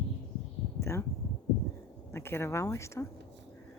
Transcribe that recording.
Co? Nakierowałaś to?